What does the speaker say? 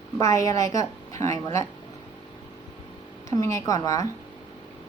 ใบอะไรก็หายหมดแล้ว ทำยังไงก่อนวะ